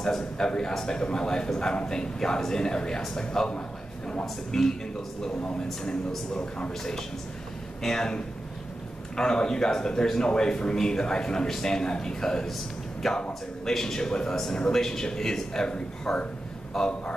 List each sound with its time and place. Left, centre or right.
0.0 s a man's voice: centre
6.8 s speech: centre
9.1 s speech: centre
13.0 s speech: centre